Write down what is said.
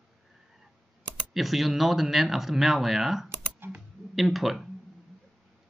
If you know the name of the malware, input.